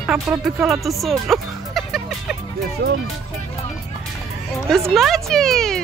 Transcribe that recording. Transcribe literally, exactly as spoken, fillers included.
Aproape că a luat somnul. De somn? Îți place?